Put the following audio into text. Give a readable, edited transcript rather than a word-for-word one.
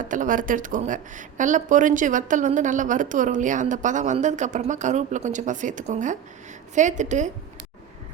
வத்தலை வறுத்து எடுத்துக்கோங்க. நல்லா பொரிஞ்சு வத்தல் வந்து நல்லா வறுத்து வரும் இல்லையா, அந்த பதம் வந்ததுக்கப்புறமா கருவேப்பிலை கொஞ்சமாக சேர்த்துக்கோங்க. சேர்த்துட்டு.